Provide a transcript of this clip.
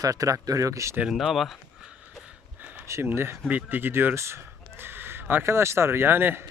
Traktör yok işlerinde ama şimdi bitti, gidiyoruz. Arkadaşlar yani.